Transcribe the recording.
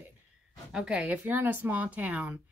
Okay, if you're in a small town,